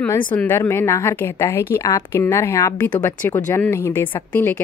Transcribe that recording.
मन सुंदर में नाहर कहता है कि आप किन्नर हैं, आप भी तो बच्चे को जन्म नहीं दे सकती, लेकिन।